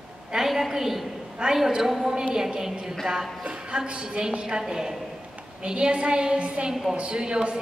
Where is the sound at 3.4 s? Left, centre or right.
Right.